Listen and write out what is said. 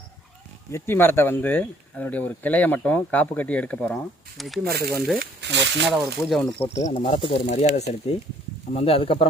எட்டி மரத்தை வந்து அதனுடைய ஒரு கிளையை மட்டும் காப்பு கட்டி எடுக்க போகிறோம். எட்டி மரத்துக்கு வந்து நம்ம ஒரு சின்னதாக ஒரு பூஜை ஒன்று போட்டு அந்த மரத்துக்கு ஒரு மரியாதை செலுத்தி நம்ம வந்து அதுக்கப்புறம்.